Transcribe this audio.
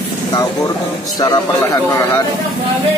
Kita ukur secara perlahan-lahan.